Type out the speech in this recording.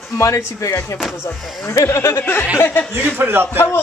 Mine are too big, I can't put those up there. You can put it up there. I will.